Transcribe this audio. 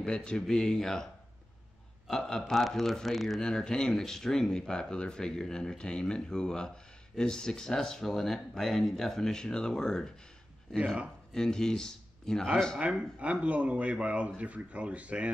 Bit to being a popular figure in entertainment, extremely popular figure in entertainment, who is successful in it by any definition of the word. And he's, you know, I'm blown away by all the different color sand.